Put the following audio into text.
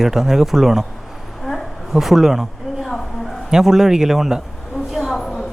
കേട്ടോ. നിനക്ക് ഫുള്ള് വേണോ? ഫുള്ള് വേണോ? ഞാൻ ഫുള്ള് കഴിക്കില്ല, കൊണ്ടാ.